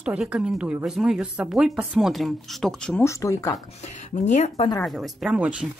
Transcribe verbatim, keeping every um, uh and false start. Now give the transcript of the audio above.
Что рекомендую. Возьму ее с собой, посмотрим, что к чему, что и как. Мне понравилось, прям очень.